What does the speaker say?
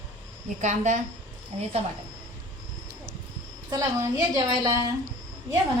हे कांदा आणि हे टमाटर. चला मग, ये जेवायला ये म्हणा.